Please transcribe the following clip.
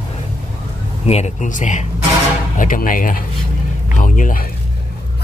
Nghe được tiếng xe. Ở trong này hầu như là.